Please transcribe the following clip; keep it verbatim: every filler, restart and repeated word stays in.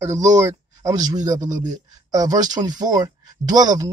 of the Lord. I'm gonna just read up a little bit. Uh, verse twenty-four, dwelleth